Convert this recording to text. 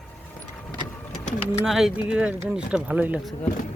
না, এইদিকে জিনিসটা ভালোই লাগছে, কারণ।